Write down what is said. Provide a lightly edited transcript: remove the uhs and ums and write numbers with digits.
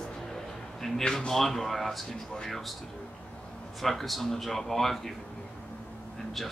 And never mind what I ask anybody else to do. Focus on the job I've given you and just.